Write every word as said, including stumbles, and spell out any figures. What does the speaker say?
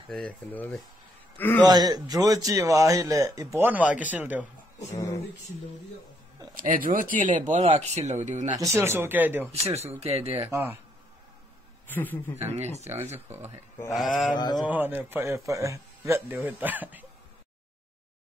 Eh, kanu me. To hi draw chi wa hi le i bon wa ki sil deu. Eh, draw chi le ball wa kisil lo diu na. Ki sil su ke deu. Kisil su ke de. À. Ang e chong chu kho he. À no ne pa e pa e vet deu ta.